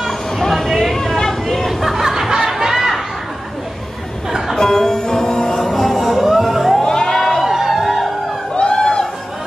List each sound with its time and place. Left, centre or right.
0.4 s a sound: centre
0.9 s a sound: centre
1.7 s music: centre
4.6 s music: centre
5.6 s music: centre
6.8 s music: left
7.4 s music: centre
8.5 s chatter: left